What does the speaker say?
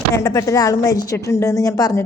വേണ്ടപ്പെട്ട ഒരാൾ മരിച്ചിട്ടുണ്ടെന്ന് ഞാൻ പറഞ്ഞിട്ടുണ്ട്.